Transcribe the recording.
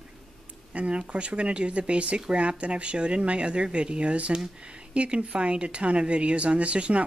And then of course we're going to do the basic wrap that I've showed in my other videos, and you can find a ton of videos on this. There's not